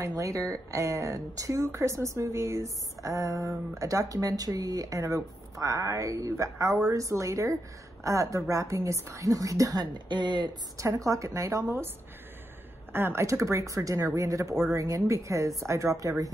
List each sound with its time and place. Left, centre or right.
0.0 s speech: right
10.8 s speech: right
12.9 s speech: right